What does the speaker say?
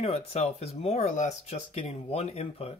Itself is more or less just getting one input.